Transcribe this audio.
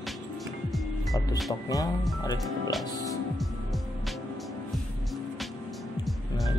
Kartu stoknya ada 13. Nah,